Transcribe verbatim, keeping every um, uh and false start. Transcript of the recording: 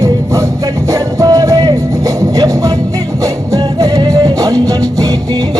மக்கள் செல்வரே, எம் மண்ணில் மைந்தரே, அண்ணன் டிடிவி.